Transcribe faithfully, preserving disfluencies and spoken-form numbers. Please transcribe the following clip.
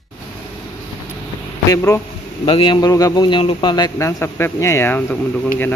Oke bro, bagi yang baru gabung jangan lupa like dan subscribe-nya ya untuk mendukung channel.